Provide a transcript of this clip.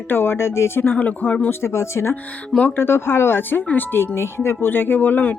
একটা অর্ডার দিয়েছে, না হলে ঘর মুছতে পারছে না। মগটা তো ভালো আছে, স্টিক নেই। তো পূজাকে বললাম।